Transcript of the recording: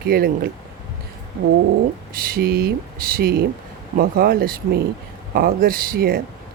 கேளுங்கள். ஓம் ஸ்ரீம் ஸ்ரீம் மகாலட்சுமி ஆகர்ஷ்ய.